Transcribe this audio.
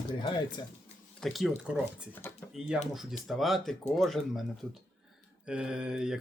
Зберігається в такій от коробці. І я мушу діставати кожен. У мене тут, як